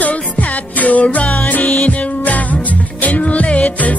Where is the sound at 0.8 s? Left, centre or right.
Left.